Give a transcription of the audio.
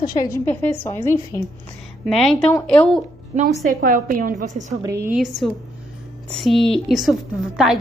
Cheio de imperfeições, enfim, né? Então, eu não sei qual é a opinião de vocês sobre isso, se isso tá.